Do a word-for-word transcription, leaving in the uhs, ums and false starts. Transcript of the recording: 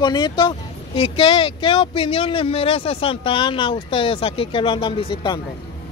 Bonito. ¿Y qué, qué opinión les merece Santa Ana a ustedes aquí que lo andan visitando?